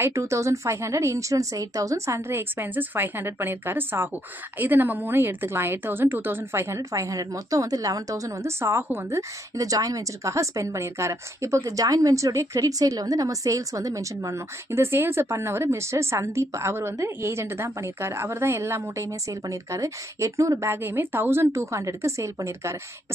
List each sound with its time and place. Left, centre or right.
0.0 s speech: right
9.1 s speech: right